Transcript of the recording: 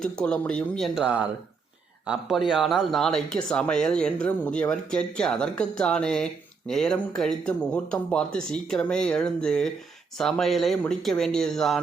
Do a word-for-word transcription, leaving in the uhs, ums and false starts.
கொள்ள முடியும் என்றார். அப்படியானால் நாளைக்கு சமையல் என்று முதியவர் கேட்க, அதற்குத்தானே நேரம் கழித்து முகூர்த்தம் பார்த்து சீக்கிரமே எழுந்து சமையலை முடிக்க வேண்டியதுதான்.